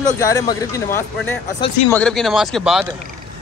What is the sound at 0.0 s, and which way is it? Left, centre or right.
Speech, centre.